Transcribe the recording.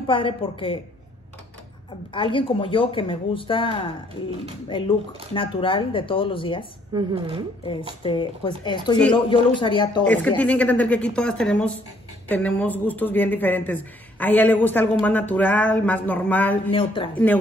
Padre porque alguien como yo que me gusta el look natural de todos los días, pues esto yo lo usaría todos los días. Es que tienen que entender que aquí todas tenemos gustos bien diferentes. A ella le gusta algo más natural, más normal. Neutral.